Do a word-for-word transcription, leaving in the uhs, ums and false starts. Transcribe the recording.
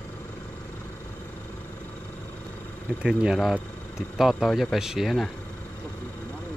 Thứ nhẹ là thì to to cho bài xía nè.